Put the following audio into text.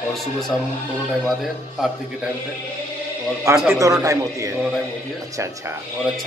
और सुबह शाम दोनों टाइम आते हैं आरती के टाइम पे। और आरती दोनों टाइम होती है? दोनों टाइम होती है। अच्छा अच्छा। और अच्छा।